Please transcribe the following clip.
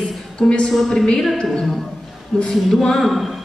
Começou a primeira turma. No fim do ano,